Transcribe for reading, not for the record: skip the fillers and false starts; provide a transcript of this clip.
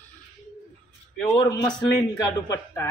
Pure muslin का दुपट्टा।